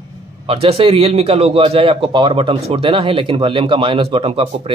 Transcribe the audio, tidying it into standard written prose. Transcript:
और जैसे ही Realme का लोगो आ जाए आपको पावर बटन छोड़ देना है, लेकिन वॉल्यूम का माइनस बटन को आपको।